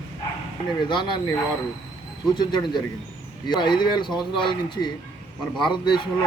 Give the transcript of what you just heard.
అనే విధానాన్ని వారు సూచించడం జరిగింది. ఈ 5000 సంవత్సరాల నుంచి మన భారతదేశంలో.